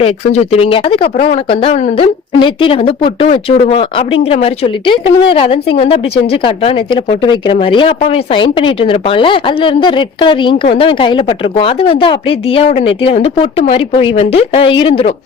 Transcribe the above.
எக்ஸும் சுத்துவீங்க. அதுக்கப்புறம் உனக்கு வந்து அவன் வந்து நெத்தியில வந்து பொட்டும் வச்சு விடுவான் அப்படிங்கிற மாதிரி சொல்லிட்டு ரதன் சிங் வந்து அப்படி செஞ்சு காட்டுறான், நெத்தியில பொட்டு வைக்கிற மாதிரி. அப்ப அவன் சைன் பண்ணிட்டு இருந்திருப்பான்ல, அதுல இருந்த red colour ink வந்து அவன் கையில பட்டிருக்கும். அது வந்து அப்படியே தியாவோட நெத்தியில வந்து பொட்டு மாதிரி போய் வந்து இருந்துரும்.